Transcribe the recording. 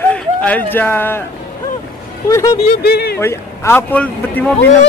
Hi, Ja! Where have you been? Oy, Apple, ba't di mo binag...